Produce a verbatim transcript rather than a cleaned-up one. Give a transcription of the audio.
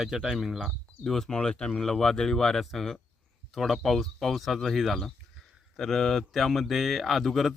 टायमिंगला, दिवस मावळाच्या टायमिंगला वादळी वाऱ्यासह थोडा पाऊस पावसाचंही झालं. तर अ, त्यामध्ये अगोदरच.